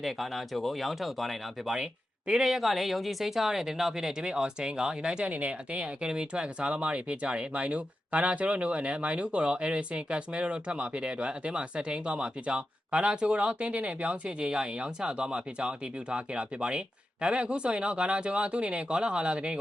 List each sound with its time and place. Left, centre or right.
0.0 s speech: centre
1.7 s speech: centre
5.3 s speech: right